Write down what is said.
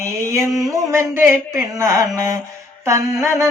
നീ എന്നും എന്റെ പെണ്ണാണ്. തന്നന.